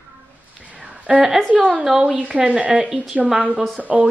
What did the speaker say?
As you all know, you can eat your mangoes all